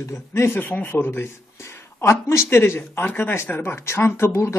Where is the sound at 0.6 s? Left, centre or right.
Left.